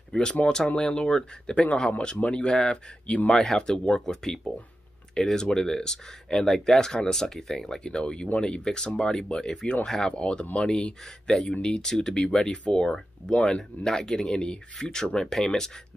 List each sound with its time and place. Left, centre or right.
0.1 s speech: left
10.1 s speech: left
10.7 s speech: left